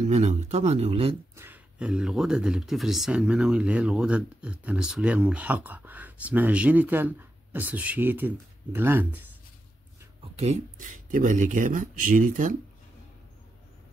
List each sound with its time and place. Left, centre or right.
0.0 s speech: right
1.3 s speech: centre
10.3 s speech: right